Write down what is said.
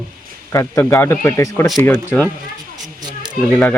కత్తితో ఘాటు పెట్టేసి కూడా తీయవచ్చు. ఇలాగ.